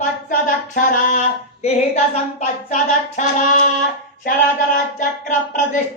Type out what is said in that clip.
సంపత్సదక్షర విహిత సంపత్సదక్షర శరధర చక్ర ప్రతిష్ఠ.